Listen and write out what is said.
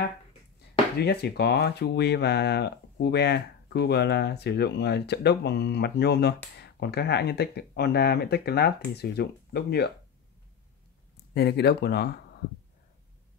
Duy nhất chỉ có Chuwi và Cube là sử dụng chợ đốc bằng mặt nhôm thôi. Còn các hãng như Tech Honda, Teclast thì sử dụng đốc nhựa. Đây là cái đốc của nó.